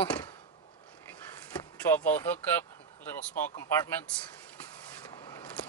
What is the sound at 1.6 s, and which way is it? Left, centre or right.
Speech, centre.